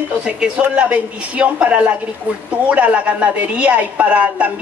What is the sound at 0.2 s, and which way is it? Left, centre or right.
A woman's voice, centre.